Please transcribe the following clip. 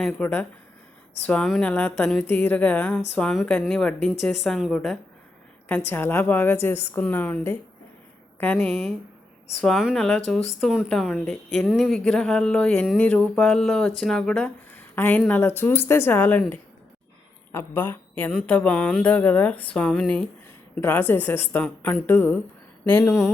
కూడా స్వామిని అలా తనివి తీరగా స్వామికి అన్నీ వడ్డించేసాం కూడా. కానీ చాలా బాగా చేసుకున్నామండి. కానీ స్వామిని అలా చూస్తూ ఉంటామండి. ఎన్ని విగ్రహాల్లో ఎన్ని రూపాల్లో వచ్చినా కూడా ఆయన్ని అలా చూస్తే చాలండి. అబ్బా ఎంత బాగుందో కదా స్వామిని డ్రా చేసేస్తాం అంటూ నేను.